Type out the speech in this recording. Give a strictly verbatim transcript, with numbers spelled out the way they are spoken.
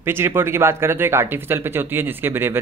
Pitch report की बात करें तो एक आर्टिफिशियल पिच होती है जिसके बिहेवियर।